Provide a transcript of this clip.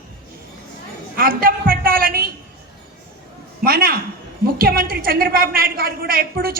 అద్దం పట్టాలని మన ముఖ్యమంత్రి చంద్రబాబు నాయుడు గారు కూడా ఎప్పుడూ.